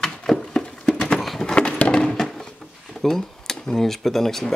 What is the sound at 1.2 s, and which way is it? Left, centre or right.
Horse, centre.